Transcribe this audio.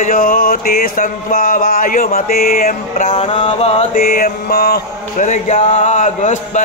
ज्योति सन्त्वा वायुमतीं प्राणवतीं स्वर्ग्यागुस्प।